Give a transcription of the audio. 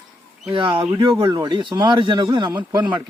ಆ ವಿಡಿಯೋಗಳು ನೋಡಿ ಸುಮಾರು ಜನಗಳು ನಮ್ಮನ್ನು ಫೋನ್ ಮಾಡಿ.